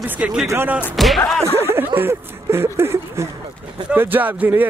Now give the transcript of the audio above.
Be scared. Kick it. No, no. Good job, Dina. Yeah.